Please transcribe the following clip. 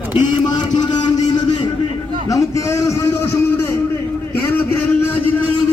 ഈ മാർച്ച് ഉദ്ഘാടനം ചെയ്യുന്നത് നമുക്കേറെ സന്തോഷമുണ്ട്. കേരളത്തിലെ എല്ലാ ജില്ലയിൽ.